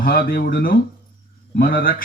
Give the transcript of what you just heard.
మహాదేవుడును మన.